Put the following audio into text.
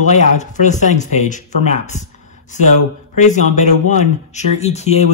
Layout for the settings page for maps. So, Praizion Beta 1, share ETA